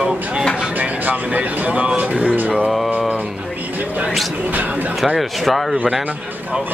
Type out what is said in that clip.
Peach, any combination of those. Can I get a strawberry banana?